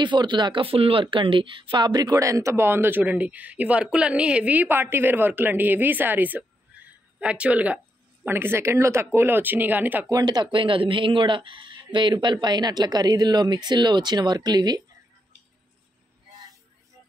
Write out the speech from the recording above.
3/4 దాకా full work అండి. Fabric కూడా ఎంత బాగుందో చూడండి. ఈ వర్కులన్నీ heavy party wear వర్కులు అండి, హెవీ శారీస్. యాక్చువల్గా మనకి సెకండ్లో తక్కువలో వచ్చినాయి కానీ తక్కువ అంటే తక్కువేం కాదు, మేము కూడా 1000 రూపాయల పైన అట్లా ఖరీదుల్లో మిక్సీల్లో వచ్చిన వర్కులు ఇవి.